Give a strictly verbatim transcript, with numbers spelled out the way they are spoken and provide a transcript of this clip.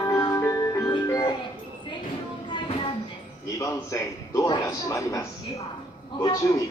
にばん線ドアが閉まります。ご注意。